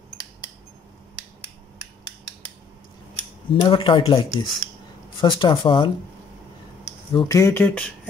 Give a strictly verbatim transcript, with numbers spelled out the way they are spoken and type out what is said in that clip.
Never tight like this. First of all, rotate it.